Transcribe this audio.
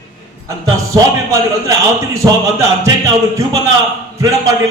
ಅಂತ ಸ್ವಾಭಿಮಾನಿಗಳು ಅಂದ್ರೆ ಆವತ್ತಿನ ಅಂದ್ರೆ ಅರ್ಜೆಂಟ್ ಅವನು ಕ್ಯೂಬನ ಫ್ರೀಡಮ್ ಮಾಡಲಿಲ್ಲ.